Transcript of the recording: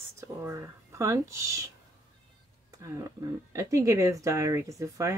Or punch. I don't remember. I think it is diary, because if I